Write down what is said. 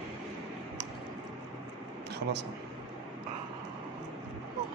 خلاص.